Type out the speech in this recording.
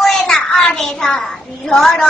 နဲ့အားတွေထားပြီးတော့။